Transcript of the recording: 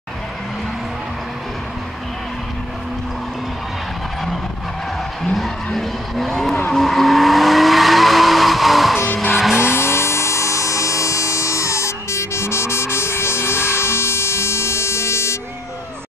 (no speech)